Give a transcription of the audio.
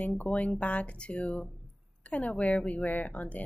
Then going back to kind of where we were on the